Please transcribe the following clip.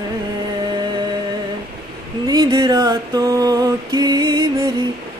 है। नींद रातों की मेरी